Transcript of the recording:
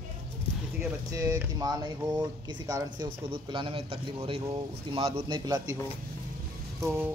किसी के बच्चे की माँ नहीं हो, किसी कारण से उसको दूध पिलाने में तकलीफ हो रही हो, उसकी माँ दूध नहीं पिलाती हो, तो।